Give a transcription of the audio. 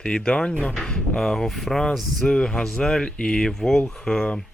Ідеально. Гофра з Газель і Волг.